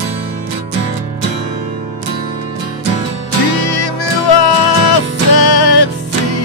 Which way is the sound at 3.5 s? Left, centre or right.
Left.